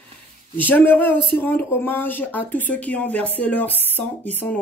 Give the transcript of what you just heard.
J'aimerais aussi rendre hommage à tous ceux qui ont versé leur sang. Ils sont